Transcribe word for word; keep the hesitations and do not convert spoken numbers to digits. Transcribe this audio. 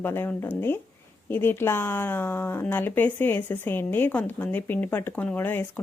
భలే ఉంటుంది. ఇది ఇట్లా నలిపేసి వేసేసేయండి. కొంతమంది పిండి పట్టుకొని కూడా వేసుకుంటారు.